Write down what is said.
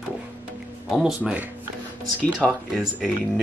Almost May. Skeetawk is a